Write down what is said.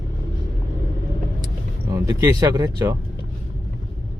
늦게 시작을 했죠.